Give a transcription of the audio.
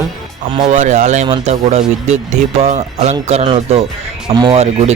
అమ్మవారి ఆలయం అంతా కూడా విద్యుత్ దీప అలంకరణలతో అమ్మవారి గుడి.